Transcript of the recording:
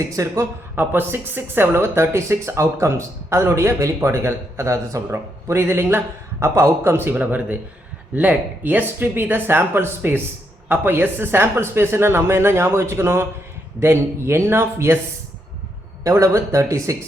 Six இருக்கும். அப்போ six six எவ்வளவு? 36 அவுட்கம்ஸ், அதனுடைய வெளிப்பாடுகள் அதாவது சொல்கிறோம். புரியுது இல்லைங்களா? அப்போ அவுட்கம்ஸ் இவ்வளோ வருது. Let S to be the sample space. அப்போ எஸ் சாம்பிள் ஸ்பேஸ்னால் நம்ம என்ன ஞாபகம் வச்சுக்கணும்? தென் என் ஆஃப் எஸ் எவ்வளவு? 36.